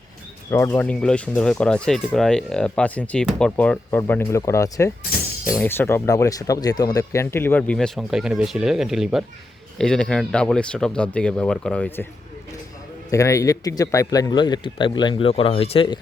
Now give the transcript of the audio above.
Rod বান্ডিংগুলোই সুন্দরভাবে করা আছে। এটি প্রায় 5 ইঞ্চি পরপর রড বান্ডিংগুলো করা আছে এবং extra top, double extra top, যেহেতু আমাদের ক্যান্টিলিভার বিমের সংখ্যা এখানে বেশি লাগে ক্যান্টিলিভার, এই জন্য এখানে double extra top যান্ত্রিকে ব্যবহার করা হয়েছে। এখানে ইলেকট্রিক যে পাইপলাইনগুলো, ইলেকট্রিক পাইপলাইনগুলো করা হয়েছে।